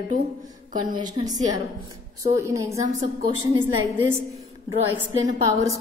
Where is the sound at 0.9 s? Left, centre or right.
Centre.